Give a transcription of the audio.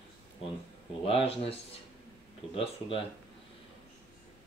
Вон влажность, туда-сюда.